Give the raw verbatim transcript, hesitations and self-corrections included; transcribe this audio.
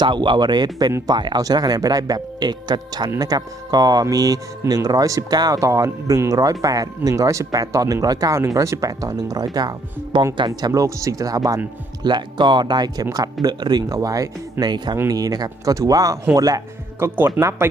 ซาอูอัลวาเรสเป็นฝ่ายเอาชนะคะแนนไปได้แบบเอกฉันท์นะครับ ก็มี หนึ่งร้อยสิบเก้า ต่อ หนึ่งร้อยแปด หนึ่งร้อยสิบแปด ต่อ หนึ่งร้อยเก้า หนึ่งร้อยสิบแปด ต่อ หนึ่งร้อยเก้า ป้องกันแชมป์โลกสี่สถาบัน และก็ได้เข็มขัดเดอะริงเอาไว้ในครั้งนี้นะครับ ก็ถือว่าโหดแหละ ก็กดนับไป